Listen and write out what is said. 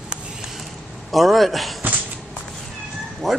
All right. Why